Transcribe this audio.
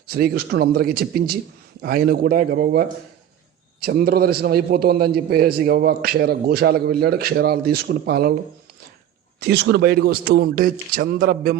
శ్రీకృష్ణుడు అందరికీ చెప్పించి ఆయన కూడా గబగబా చంద్రదర్శనం అయిపోతుందని చెప్పేసి గబగబా క్షీర గోశాలకు వెళ్ళాడు. క్షీరాలు తీసుకుని పాలలు తీసుకుని బయటకు వస్తూ ఉంటే చంద్రబింబ.